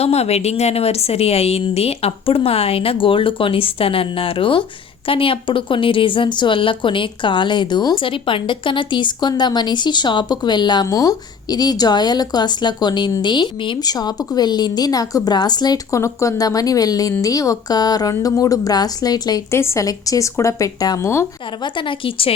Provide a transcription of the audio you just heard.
మా wedding anniversary అయ్యింది. అప్పుడు మా ఆయన గోల్డ్ కొనిస్తానన్నారు. కానీ అప్పుడు కొన్ని రీజన్స్ వల్ల కొనే కాలేదు. సరే పండుగ తీసుకుందామనేసి షాపుకు వెళ్ళాము. ఇది జాయలకు అసలు కొనింది. మేము షాపుకు వెళ్ళింది నాకు బ్రాస్లైట్ కొనుక్కుందామని వెళ్ళింది. ఒక 2-3 బ్రాస్లైట్లు అయితే సెలెక్ట్ చేసి కూడా పెట్టాము. తర్వాత నాకు ఈ